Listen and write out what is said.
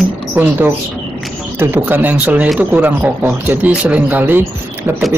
Untuk dudukan engselnya itu kurang kokoh, jadi seringkali laptop.